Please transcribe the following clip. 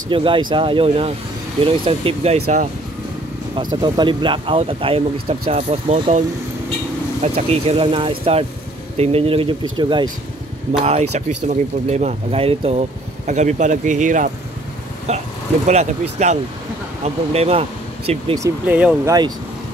Nyo guys ha, ayun ha. Yun ang isang tip guys ha. Basta totally blackout at ayaw mag-stop sa post button at sa kicker lang na start. Tingnan nyo na yung fuse nyo guys. Maaari sa fuse na maging problema. Kagaya nito, kagabi pa naghihirap. Yung pala sa fuse lang ang problema. Simple-simple yun guys.